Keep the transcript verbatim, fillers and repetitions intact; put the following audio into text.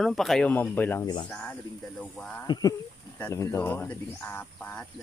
Marunong pa kayo mabilang, di ba? Isa, labing dalawa, tatlo, Labing dalawa. Labing apat,